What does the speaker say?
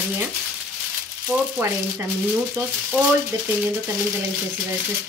Por 40 minutos o dependiendo también de la intensidad de su estufa.